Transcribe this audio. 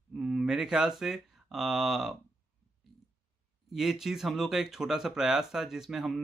मेरे ख्याल से ये चीज़ हम लोग का एक छोटा सा प्रयास था जिसमें हम।